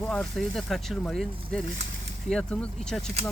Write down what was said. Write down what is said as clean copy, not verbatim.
Bu arsayı da kaçırmayın deriz. Fiyatımız iç açıklama.